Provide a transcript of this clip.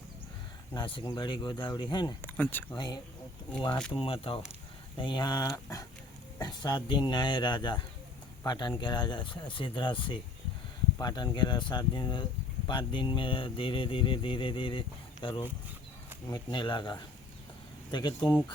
नासिक में बड़ी गोदावरी है ना। अच्छा। वहीं वहाँ तुम मत आओ। तो यहाँ 7 दिन नए राजा, पाटन के राजा सिद्धराज सिंह, पाटन के राजा 7 दिन 5 दिन में धीरे धीरे धीरे धीरे रोग मिटने लगा। तो कि तुम।